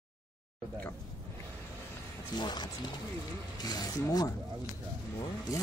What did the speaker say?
Go. That's more. That's more. That's more. More? Yeah.